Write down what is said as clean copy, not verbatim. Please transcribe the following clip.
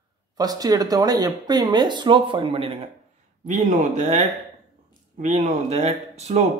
First எடுத்தவொடனே எப்பயுமே slope find பண்ணிடுங்க. We know that slope.